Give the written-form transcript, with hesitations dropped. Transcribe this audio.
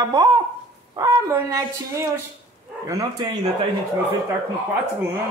Bom? Ah, meus netinhos. Eu não tenho ainda, tá, gente? Meu filho tá com 4 anos.